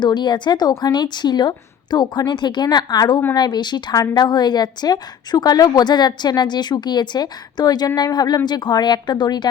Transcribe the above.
দড়ি আছে, তো ওখানেই ছিল। তো ওখানে থেকে না আরও মনে হয় বেশি ঠান্ডা হয়ে যাচ্ছে, শুকালেও বোঝা যাচ্ছে না যে শুকিয়েছে। তো ওই জন্য আমি ভাবলাম যে ঘরে একটা দড়ি।